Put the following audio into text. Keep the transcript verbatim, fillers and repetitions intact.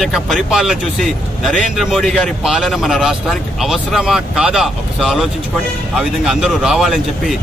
పరిపాలన చూసి నరేంద్ర మోడీ గారి పాలన మన రాష్ట్రానికి అవసరమా కాదా ఒకసారి ఆలోచించుకోండి. ఆ విధంగా అందరూ రావాలని చెప్పి.